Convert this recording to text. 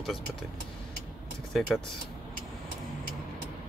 Bet tai tik tai, kad.